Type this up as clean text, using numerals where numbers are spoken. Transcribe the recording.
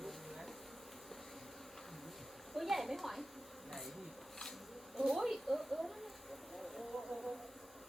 ตัวใหญ่ไหมหอย ไหนพี่ โอ้ยเออเออนั่นน่ะ